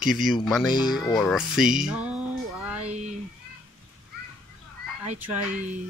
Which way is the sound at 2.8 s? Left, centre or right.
Centre.